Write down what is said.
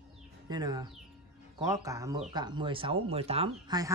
Nên là có cả mỡ cạm 16, 18, 22.